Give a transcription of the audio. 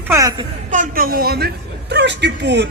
Пети, панталони, трошки пут.